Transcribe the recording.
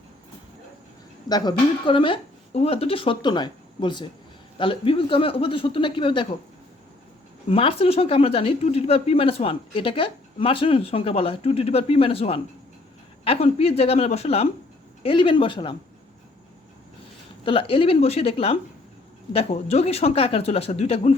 দেখো, বিপরীতক্রমে উপপাদ্যটি সত্য নয় বলছে। তাহলে বিপরীতক্রমে উপপাদ্য সত্য নয় কীভাবে? দেখো, মার্সেলের সংখ্যা আমরা জানি 2 to the power p minus 1। এটাকে মার্সেলের সংখ্যা বলা হয়, 2 to the power p minus 1। এখন পি এর জায়গায় আমরা বসালাম 11 বসালাম। তাহলে 11 বসিয়ে দেখলাম, দেখো, যৌগিক সংখ্যা আকার চলে আসে দুইটা গুণ।